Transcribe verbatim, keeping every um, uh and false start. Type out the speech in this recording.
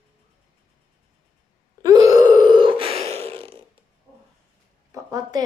Patlattı.